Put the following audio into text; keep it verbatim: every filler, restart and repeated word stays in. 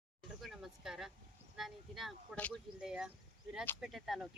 ಎಲ್ರಿಗೂ ನಮಸ್ಕಾರ. ನಾನು ಈ ದಿನ ಕೊಡಗು ಜಿಲ್ಲೆಯ ವಿರಾಜಪೇಟೆ ತಾಲೂಕಿನ.